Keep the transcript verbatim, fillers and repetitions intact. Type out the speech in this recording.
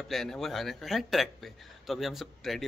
Plan है वो आने का है ट्रैक पे। तो अभी हम सब रेडी।